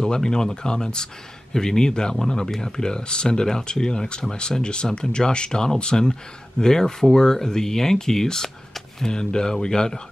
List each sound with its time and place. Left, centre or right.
0.0 s speech: centre